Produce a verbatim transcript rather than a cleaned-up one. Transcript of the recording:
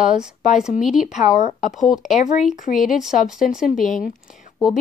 Does, by his immediate power, uphold every created substance and being, will be.